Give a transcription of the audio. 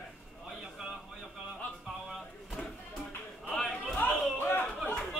可以入㗎啦，可以入㗎啦，佢爆㗎啦。係，